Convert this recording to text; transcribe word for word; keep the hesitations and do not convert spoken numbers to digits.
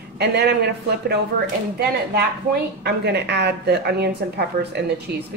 And then I'm gonna flip it over, and then at that point, I'm gonna add the onions and peppers and the cheese.